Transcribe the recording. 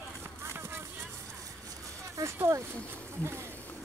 А что это?